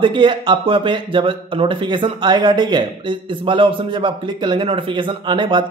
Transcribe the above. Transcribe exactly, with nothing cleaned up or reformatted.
देखिए आपको यहाँ पे जब नोटिफिकेशन आएगा, ठीक है, इस वाले ऑप्शन में जब आप क्लिक कर लेंगे, नोटिफिकेशन आने के बाद।